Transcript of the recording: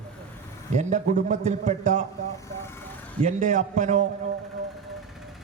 എന്റെ കുടുംബത്തിൽപ്പെട്ട എന്റെ അപ്പനോ.